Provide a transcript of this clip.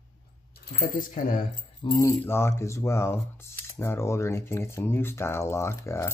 I've got this kind of neat lock as well. It's not old or anything. It's a new style lock.